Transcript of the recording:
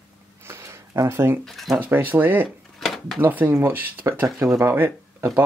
And I think that's basically it. Nothing much spectacular about it.